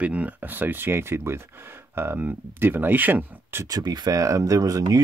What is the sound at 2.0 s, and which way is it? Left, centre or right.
Speech, right.